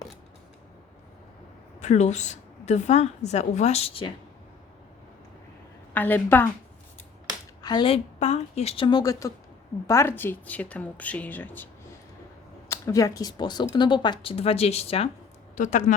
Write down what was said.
Plus 2, zauważcie. Ale ba, jeszcze mogę to bardziej się temu przyjrzeć. W jaki sposób? No bo patrzcie, 20 to tak.